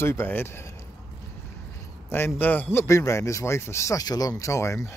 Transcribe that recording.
Too bad. And I've not been round this way for such a long time.